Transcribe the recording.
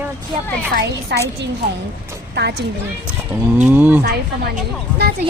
เทียบเป็นไซส์จริงของตาจริง อืม ไซส์ประมาณนี้ น่าจะ